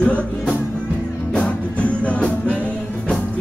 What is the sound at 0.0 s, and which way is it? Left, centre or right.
Music, centre.